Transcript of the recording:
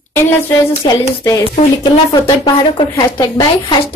En las redes sociales ustedes publiquen la foto del pájaro con #bye,